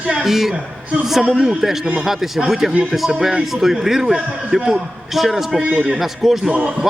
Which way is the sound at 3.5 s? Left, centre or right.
Centre.